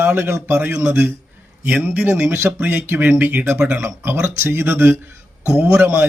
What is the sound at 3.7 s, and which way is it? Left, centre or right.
Speech, centre.